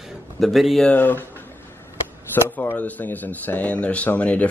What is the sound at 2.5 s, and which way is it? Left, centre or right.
Speech, left.